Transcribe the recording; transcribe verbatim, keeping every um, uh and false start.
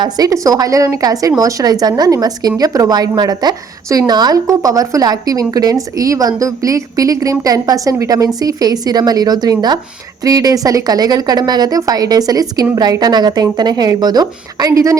Acid. So hyaluronic acid ಮಾಯಶ್ಚರೈಸರ್ನ ನಿಮ್ಮ ಸ್ಕಿನ್ಗೆ provide ಮಾಡುತ್ತೆ. So ಈ ನಾಲ್ಕು powerful active ingredients ಈ ಒಂದು ಪಿಲಿ Pilgrim ten percent vitamin C face ಸಿರಮಲ್ಲಿ ಇರೋದ್ರಿಂದ ತ್ರೀ ಡೇಸಲ್ಲಿ ಕಲೆಗಳು ಕಡಿಮೆ ಆಗುತ್ತೆ, ಫೈವ್ ಡೇಸಲ್ಲಿ ಸ್ಕಿನ್ ಬ್ರೈಟನ್ ಆಗುತ್ತೆ ಅಂತಲೇ ಹೇಳ್ಬೋದು. ಆ್ಯಂಡ್ ಇದು.